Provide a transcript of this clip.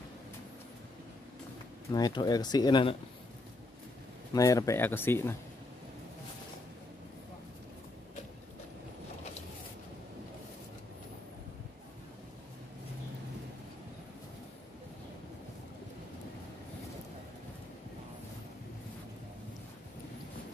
Anei truh êa ksĭ anei. Anei arăng pia êa ksĭ anei.